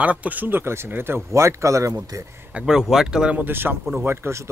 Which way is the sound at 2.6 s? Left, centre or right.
Centre.